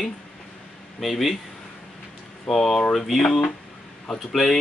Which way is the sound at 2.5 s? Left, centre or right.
Centre.